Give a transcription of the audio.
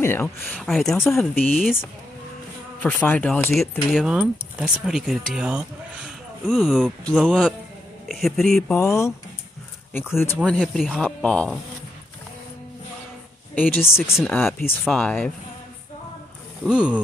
Me know. All right, they also have these for $5. You get 3 of them. That's a pretty good deal. Ooh, blow up hippity ball. Includes one hippity hop ball. Ages 6 and up. He's 5. Ooh.